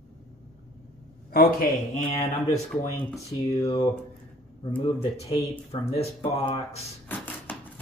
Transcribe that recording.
Okay, and I'm just going to remove the tape from this box.